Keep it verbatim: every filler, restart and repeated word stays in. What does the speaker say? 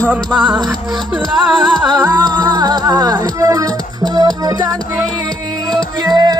Of my life. Danny, yeah.